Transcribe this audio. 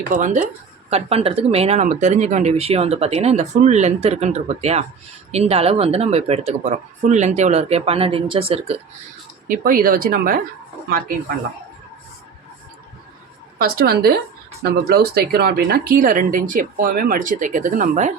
இப்போ வந்து கட் பண்ணுறதுக்கு மெயினாக நம்ம தெரிஞ்சுக்க வேண்டிய விஷயம் வந்து பார்த்திங்கன்னா, இந்த ஃபுல் லென்த் இருக்குன்ற பார்த்தியா, இந்த அளவு வந்து நம்ம இப்போ எடுத்துக்க போகிறோம். ஃபுல் லென்த் எவ்வளோ இருக்குது? 12 இன்ச்சஸ் இருக்குது. இப்போ இதை வச்சு நம்ம மார்க்கிங் பண்ணலாம். ஃபஸ்ட்டு வந்து நம்ம ப்ளவுஸ் தைக்கிறோம் அப்படின்னா கீழே 2 இன்ச்சு எப்போவுமே மடித்து தைக்கிறதுக்கு நம்ம